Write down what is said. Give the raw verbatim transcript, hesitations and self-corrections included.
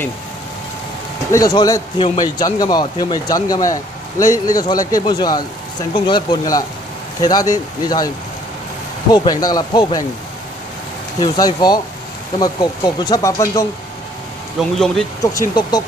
呢個菜咧調味準咁啊，調味準咁啊，呢呢個菜咧基本上係成功咗一半噶啦，其他啲你就係鋪平得噶啦，鋪平調細火，咁啊焗焗佢七八分鐘，用用啲竹籤篤篤。